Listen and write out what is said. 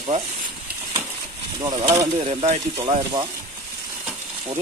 இதோட விலை வந்து 2900 ரூபா.